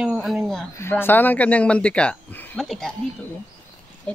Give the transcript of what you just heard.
Yung ano niya, brand. Saan ang kanyang mantika? Mantika, dito eh.